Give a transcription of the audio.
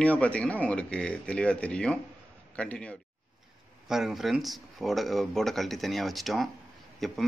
பார்த்தீங்கன்னா உங்களுக்கு தெளிவாக தெரியும். கண்டினியூ பாருங்கள் ஃப்ரெண்ட்ஸ், போர்டை கழட்டி தனியாக வச்சிட்டோம். எப்பவுமே.